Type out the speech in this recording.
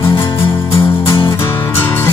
(no speech)